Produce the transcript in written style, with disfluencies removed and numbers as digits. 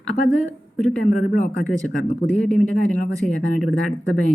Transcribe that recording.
അപ്പോൾ അത് ഒരു ടെമ്പററി ബ്ലോക്കാക്കി വെച്ചേക്കായിരുന്നു. പുതിയ ATMന്റെ കാര്യങ്ങളൊക്കെ ശരിയാക്കാനായിട്ട് ഇവിടുത്തെ അടുത്ത ബാങ്ക്.